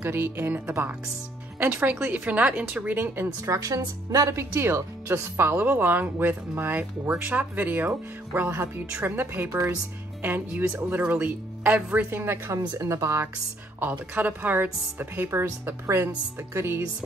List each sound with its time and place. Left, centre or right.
0.0 s speech: right
3.4 s speech: right
11.0 s speech: right
12.1 s speech: right
12.5 s speech: right
13.7 s speech: right